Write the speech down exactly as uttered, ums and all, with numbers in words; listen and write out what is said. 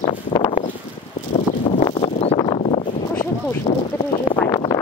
Кушай, кушай, не переживай.